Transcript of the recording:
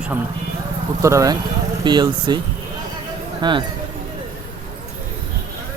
সামনে Uttara bank PLC। হ্যাঁ।